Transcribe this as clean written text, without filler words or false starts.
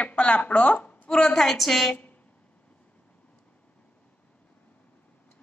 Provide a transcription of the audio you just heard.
Apple આપણો પૂરો થાય છે.